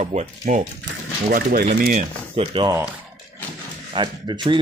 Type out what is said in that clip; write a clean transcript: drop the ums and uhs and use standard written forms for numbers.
Boy, move. Move out the way. Let me in. Good dog. The tree.